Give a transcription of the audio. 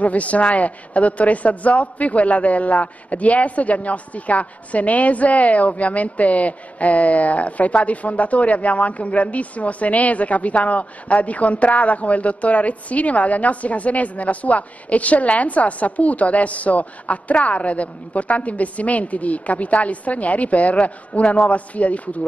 Professionale la dottoressa Zoppi, quella della DS, Diagnostica Senese. Ovviamente fra i padri fondatori abbiamo anche un grandissimo senese, capitano di contrada come il dottor Arezzini, ma la Diagnostica Senese nella sua eccellenza ha saputo adesso attrarre importanti investimenti di capitali stranieri per una nuova sfida di futuro.